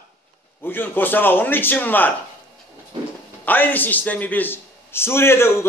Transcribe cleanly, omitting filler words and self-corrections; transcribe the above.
Bugün Kosova onun için var. Aynı sistemi biz Suriye'de uyguladık.